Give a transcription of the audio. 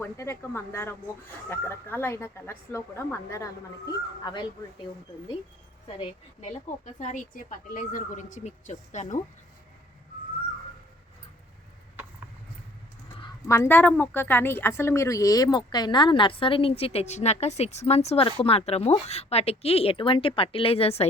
ఒంటి రెక్క మందారము, రకరకాలైన కలర్స్లో కూడా మందారాలు మనకి అవైలబిలిటీ ఉంటుంది. సరే, నెలకు ఒక్కసారి ఇచ్చే ఫర్టిలైజర్ గురించి మీకు చెప్తాను. మందారం మొక్క కానీ అసలు మీరు ఏ మొక్క అయినా నర్సరీ నుంచి తెచ్చినాక 6 మంత్స్ వరకు మాత్రము వాటికి ఎటువంటి ఫర్టిలైజర్స్.